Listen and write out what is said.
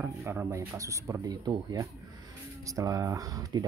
karena banyak kasus seperti itu ya. Setelah tidak